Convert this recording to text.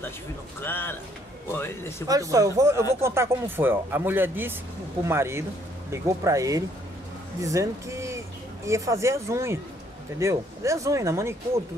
Olha só, eu vou contar como foi, ó. A mulher disse pro marido, ligou pra ele, dizendo que ia fazer as unhas, entendeu? Fazer as unhas na manicure, tudo.